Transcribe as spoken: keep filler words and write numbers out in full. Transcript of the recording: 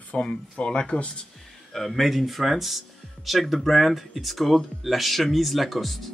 From for Lacoste, uh, made in France. Check the brand, it's called La Chemise Lacoste.